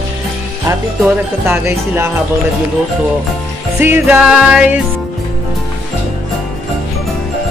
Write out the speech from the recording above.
At ito, nagtatagay sila habang nagluluto. See you guys!